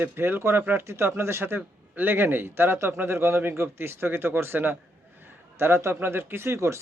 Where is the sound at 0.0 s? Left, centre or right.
Right.